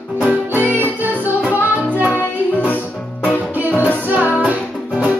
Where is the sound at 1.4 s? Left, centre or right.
Right.